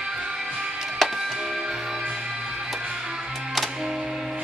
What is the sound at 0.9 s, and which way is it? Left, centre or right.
Music, centre.